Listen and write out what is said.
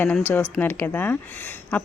జనం చూస్తున్నారు కదా. ఆ.